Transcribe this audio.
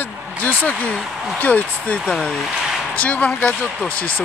10速勢いついたのに中盤からちょっと失速。